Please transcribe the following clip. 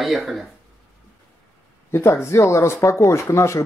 Поехали! Итак, сделал распаковочку наших